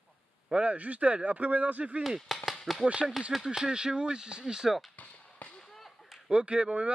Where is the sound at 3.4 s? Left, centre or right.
Right.